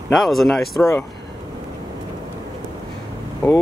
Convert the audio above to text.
That was a nice throw.